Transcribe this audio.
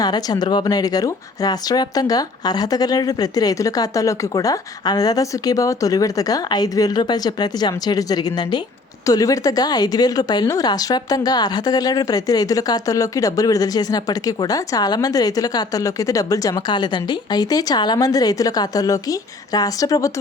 నారా చంద్రబాబు నాయుడు గారు రాష్ట్ర వ్యాప్తంగా అర్హత కలిగిన ప్రతి రైతుల ఖాతాల్లోకి కూడా అన్నదాత సుఖీభవ తొలి విడతగా 5,000 రూపాయలు చొప్పున అయితే జమ చేయడం జరిగిందండి. తొలి విడతగా 5,000 రూపాయలను రాష్ట్ర వ్యాప్తంగా అర్హత కలిగిన ప్రతి రైతుల ఖాతాల్లోకి డబ్బులు విడుదల చేసినప్పటికీ కూడా చాలామంది రైతుల ఖాతాల్లోకి అయితే డబ్బులు జమ కాలేదండి. అయితే చాలామంది రైతుల ఖాతాల్లోకి రాష్ట్ర ప్రభుత్వం